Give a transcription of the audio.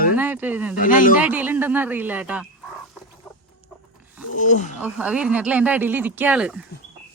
മൂന്നായിട്ട് വരുന്നുണ്ട്. പിന്നെ അതിന്റെ അടിയിലുണ്ടെന്ന് അറിയില്ല കേട്ടാ. ഓ, അത് വിരിഞ്ഞിട്ടില്ല, അതിന്റെ അടിയിൽ ഇരിക്കാള്.